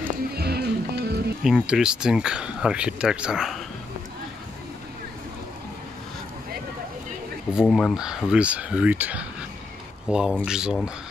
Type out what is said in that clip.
Interesting architecture. Woman with wheat lounge zone.